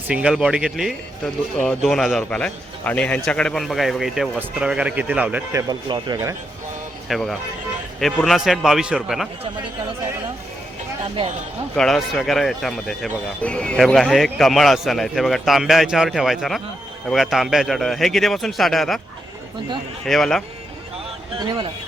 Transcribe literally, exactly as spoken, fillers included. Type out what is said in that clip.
Single body घेतली तर दो- अ, दोन हजार रुपयाला आहे. आणि ह्यांच्याकडे पण बघा, हे बघा, इथे वस्त्र वगैरे किती लावलेत, टेबल क्लॉथ वगैरे. हे बघा, हे पूर्ण सेट बावीसशे रुपये ना? याच्यामध्ये कळस आहे बघा, तांबे आहे बघा, हं. कळस वगैरे याच्यामध्ये. हे बघा, हे बघा, हे कमळ आसन आहे. हे बघा, तांब्या याच्यावर ठेवायचा ना? हे बघा, तांब्या याच्यावर. हे कितीपासून स्टार्ट आहे आता? कोणतं? हे वाला. हे वाला.